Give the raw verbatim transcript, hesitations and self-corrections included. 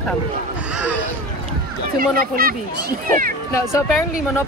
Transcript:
Come to Monopoli Beach. No, so apparently Monopoli.